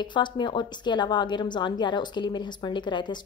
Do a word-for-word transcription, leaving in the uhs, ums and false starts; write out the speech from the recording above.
Breakfast में। और इसके अलावा आगे रमज़ान भी आ रहा है, उसके लिए मेरे हस्बैंड लेकर आए थे।